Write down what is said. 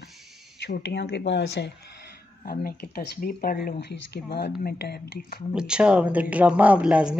छोटियों के पास है। अब मैं कि तस्बीह पढ़ लूँ, फिर इसके बाद मैं टैब देखूँगी। अच्छा, मतलब ड्रामा अब लाजमी।